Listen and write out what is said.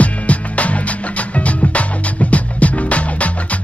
(no speech)